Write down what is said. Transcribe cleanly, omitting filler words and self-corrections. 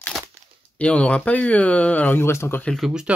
Et on n'aura pas eu... Alors, il nous reste encore quelques boosters.